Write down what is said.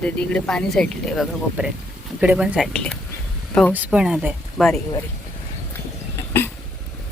इकडे पाणी साठले बघा कोपऱ्यात, इकडे पण साठले. पाऊस पण आलाय बारीक बारीक.